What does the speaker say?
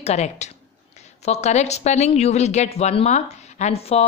Correct. For correct spelling you will get 1 mark, and for